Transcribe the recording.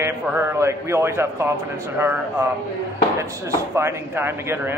Game for her, like we always have confidence in her. It's just finding time to get her in.